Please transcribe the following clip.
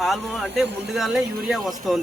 అంటే ముందుగానే యూరియా వస్తుంది.